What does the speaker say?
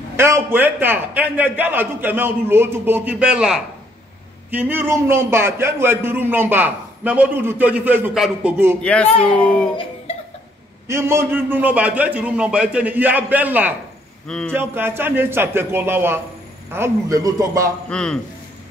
Ẹnwu kwẹta, ẹnẹ Igala du kẹ mẹ du lo tugbo ki Bella. Ki mi room number, kẹ nu ẹgbi room number. Mẹ mo dudu toji Facebook adu kpogo. Yes o. Imo room number, jọ eti room number ẹtẹ ni iya Bella. Chẹ ka cha ne chatẹkọ la wa, alulẹ lo tọgba.